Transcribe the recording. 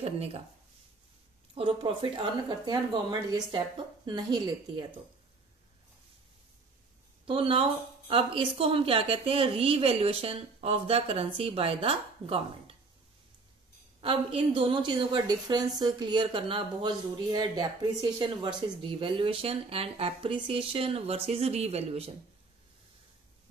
करने का, और वो प्रॉफिट अर्न करते हैं और गवर्नमेंट ये स्टेप नहीं लेती है। तो नाउ अब इसको हम क्या कहते हैं, revaluation of the currency by the government. अब इन दोनों चीजों का डिफरेंस क्लियर करना बहुत जरूरी है, depreciation versus devaluation and appreciation versus revaluation.